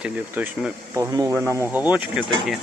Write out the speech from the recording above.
Тобто ми погнули нам уголочки такі.